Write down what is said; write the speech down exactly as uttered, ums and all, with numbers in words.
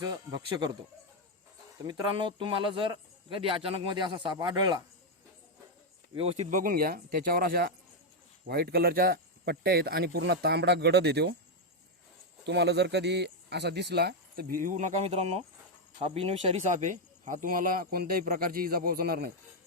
भक्ष्य करतो. तर मित्रांनो, तुम्हाला जर कधी अचानकमध्ये असा साप आढळला, व्यवस्थित बघून घ्या. त्याच्यावर अशा व्हाईट कलरच्या पट्ट्या आहेत आणि पूर्ण तांबडा गडद येतो. तुम्हाला जर कधी असा दिसला तर भिवू नका मित्रांनो. हा बिनविषारी साप आहे. हा तुम्हाला कोणत्याही प्रकारची इजा पोहोचणार नाही.